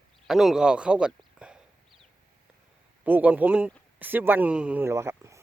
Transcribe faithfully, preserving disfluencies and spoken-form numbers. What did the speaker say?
อันนู้นก็เขาก็ ปลูกก่อนผมมันสิบวันนู่นแหละวะครับ